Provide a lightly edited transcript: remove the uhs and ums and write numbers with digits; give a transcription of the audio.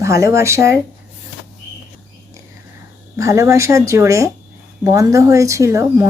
ভালোবাসার জোরে বন্ধ হয়েছিল।